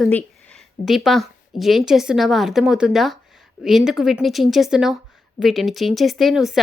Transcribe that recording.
దీపా, ఏం చేస్తున్నావో అర్థమవుతుందా? ఎందుకు వీటిని చించేస్తున్నావు? వీటిని చించేస్తే నువ్వు.